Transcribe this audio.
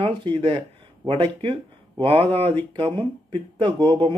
செய்த வடைக்கு வாதாதிக்கமும் பித்த கோபமும்.